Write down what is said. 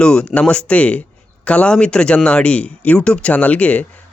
ನಮಸ್ತೆ, ಕಲಾಮಿತ್ರ ಜನ್ನಾಡಿ ಯೂಟ್ಯೂಬ್ ಚಾನಲ್ಗೆ.